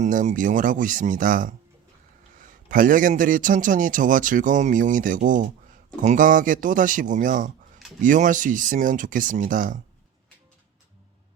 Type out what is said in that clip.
미용을 하고 있습니다. 반려견들이 천천히 저와 즐거운 미용이 되고 건강하게 또다시 보며 미용할 수 있으면 좋겠습니다.